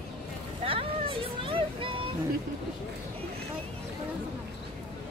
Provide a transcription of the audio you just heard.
Ah, you're welcome.